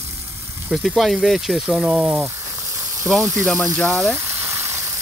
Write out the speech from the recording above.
Questi qua invece sono pronti da mangiare.